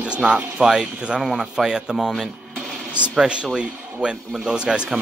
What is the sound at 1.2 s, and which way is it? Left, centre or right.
Speech, centre.